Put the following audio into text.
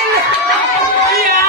Iya.